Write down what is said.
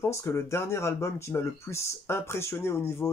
Pense que le dernier album qui m'a le plus impressionné au niveau